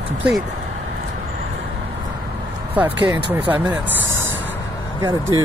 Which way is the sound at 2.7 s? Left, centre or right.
Centre.